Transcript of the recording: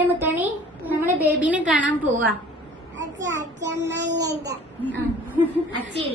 മുത്തണി, നമ്മള് ബേബിനെ കാണാൻ പോവാ. അച്ചി.